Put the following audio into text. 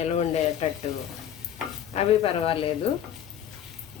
నిల్వ ఉండేటట్టు అవి పర్వాలేదు.